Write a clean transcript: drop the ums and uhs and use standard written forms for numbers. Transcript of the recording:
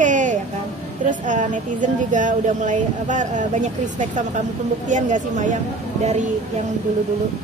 Ya kan. Terus netizen juga udah mulai banyak respect sama kamu. Pembuktian gak sih Mayang dari yang dulu-dulu?